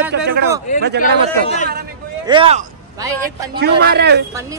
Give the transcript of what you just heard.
झगड़ा मत कर। ए भाई, एक पन्नी। क्यों मार रहे? पन्नी।